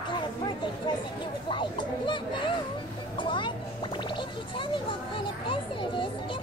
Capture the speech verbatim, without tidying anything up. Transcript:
Kind of birthday present you would like. Not now. What? If you tell me what kind of present it is, it